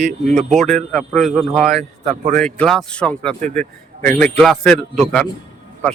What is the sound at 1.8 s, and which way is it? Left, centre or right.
Speech, right.